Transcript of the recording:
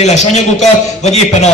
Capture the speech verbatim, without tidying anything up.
Éles anyagokat, vagy éppen a